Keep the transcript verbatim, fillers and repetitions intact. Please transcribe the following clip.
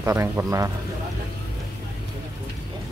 Yang pernah.